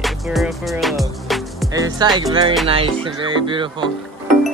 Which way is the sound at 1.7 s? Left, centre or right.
Centre.